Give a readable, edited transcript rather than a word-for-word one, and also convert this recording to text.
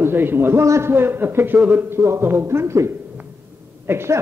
Organization was. Well, that's where a picture of it throughout the whole country, except.